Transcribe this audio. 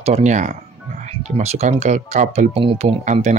Nah, dimasukkan ke kabel penghubung antena.